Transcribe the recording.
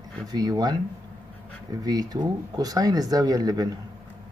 V1 V2 cosine الزاوية اللي بينهم.